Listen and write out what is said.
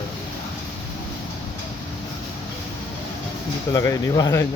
Hindi talaga iniwanan.